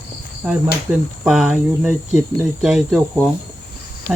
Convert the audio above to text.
ให้มันเป็นป่าอยู่ในจิตในใจเจ้าของ